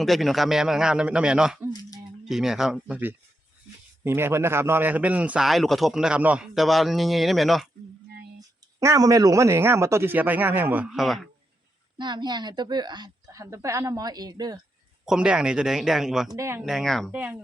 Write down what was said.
แต่พี่น้องครับแม่มันก็งามนะเนาะแม่เนาะ อืมแม่น พี่แม่ครับมาพี่นี่แม่เพิ่นนะครับเนาะแม่เพิ่นเป็นสายลูกกระทบนะครับเนาะแต่ว่าใหญ่ๆนะแม่เนาะ อืมใหญ่ งามบ่แม่ลุงมันนี่งามบ่ต้นที่เสียไปงามแฮงบ่ครับว่า งามแฮงให้ตัวไปหันตัวไปเอาน้ำหมอเอกเด้อ คมแดงนี่จะแดงแดงอีกบ่ แดง แดงงาม แดง